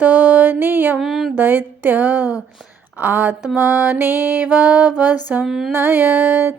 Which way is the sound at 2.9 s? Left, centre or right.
Centre.